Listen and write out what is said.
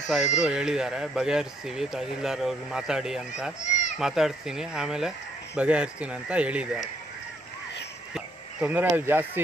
ಸಾಹೇಬರು ಹೇಳಿದ್ದಾರೆ, ಬಗೆಹರಿಸ್ತೀವಿ, ತಹಸೀಲ್ದಾರ್ ಅವ್ರಿಗೆ ಮಾತಾಡಿ ಅಂತ, ಮಾತಾಡ್ತೀನಿ ಆಮೇಲೆ ಬಗೆಹರಿಸ್ತೀನಿ ಅಂತ ಹೇಳಿದ್ದಾರೆ. ತೊಂದರೆ ಜಾಸ್ತಿ.